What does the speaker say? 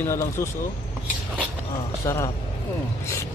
Na lang sus, oh. Ah, sarap. Oh.